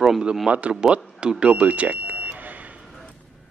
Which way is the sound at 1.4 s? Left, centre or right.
Right.